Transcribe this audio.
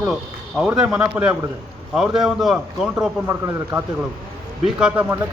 ಅವ್ರದ್ದೇ ಮನಾಪಲಿ ಆಗ್ಬಿಟ್ಟಿದೆ. ಅವ್ರದ್ದೇ ಒಂದು ಕೌಂಟ್ರ್ ಓಪನ್ ಮಾಡ್ಕೊಂಡಿದ್ದಾರೆ ಖಾತೆಗಳು. ಬಿ ಖಾತಾ ಮಾಡ್ಲಿಕ್ಕೆ.